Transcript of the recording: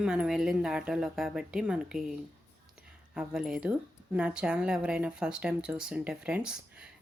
మనం వెళ్ళింది ఆటోలో కాబట్టి మనకి అవ్వలేదు. నా ఛానల్ ఎవరైనా ఫస్ట్ టైం చూస్తుంటే ఫ్రెండ్స్,